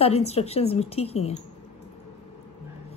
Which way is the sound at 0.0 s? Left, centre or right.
Centre.